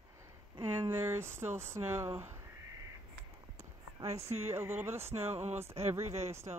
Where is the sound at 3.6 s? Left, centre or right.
Right.